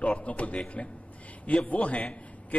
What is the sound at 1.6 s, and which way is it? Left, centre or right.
Speech, left.